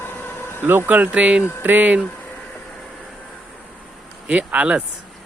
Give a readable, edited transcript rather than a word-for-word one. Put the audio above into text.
Local train, train हे आलंच.